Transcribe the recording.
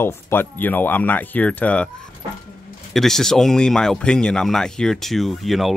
But, you know, I'm not here to, it is just only my opinion. I'm not here to, you know,